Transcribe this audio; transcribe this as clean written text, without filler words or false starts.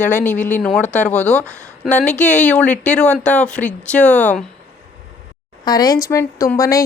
ನೀವಿಲ್ಲಿ ನೋಡ್ತಾ ಇರ್ಬೋದು. ನನಗೆ ಇವಳು ಇಟ್ಟಿರುವಂಥ ಫ್ರಿಜ್ ಅರೇಂಜ್ಮೆಂಟ್ ತುಂಬಾ.